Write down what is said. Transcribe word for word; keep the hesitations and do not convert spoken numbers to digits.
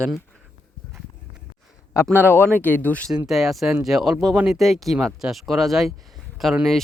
আপনারা অনেকেই দুশ্চিন্তায় আছেন যে অল্প পানিতে কি মাছ চাষ করা যায়, কারণ এই।